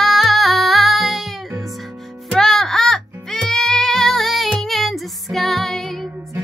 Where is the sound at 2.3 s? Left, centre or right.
Centre.